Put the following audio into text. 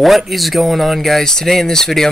What is going on, guys? Today in this video